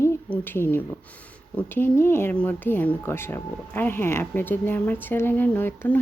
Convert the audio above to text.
উঠিয়ে নেব। উঠিয়ে নিয়ে এর মধ্যেই আমি কষাবো। আর হ্যাঁ, আপনি যদি আমার চ্যানেলে নতুন